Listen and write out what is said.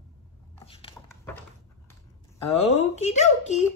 Okie dokie.